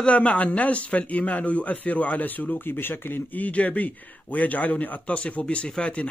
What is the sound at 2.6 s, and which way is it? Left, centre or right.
Speech, left.